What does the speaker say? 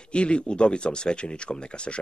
Ili udovicom svećeničkom neka se žene.